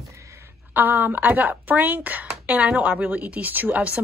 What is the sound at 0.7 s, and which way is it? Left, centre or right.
A woman's voice, right.